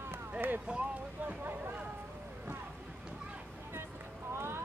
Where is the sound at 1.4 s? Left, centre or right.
Right.